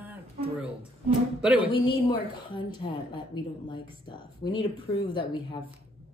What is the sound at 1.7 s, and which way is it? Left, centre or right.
Speech, centre.